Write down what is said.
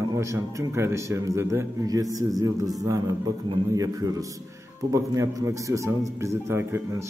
Ulaşan tüm kardeşlerimize de ücretsiz yıldızname bakımını yapıyoruz. Bu bakımı yaptırmak istiyorsanız bizi takip etmeniz.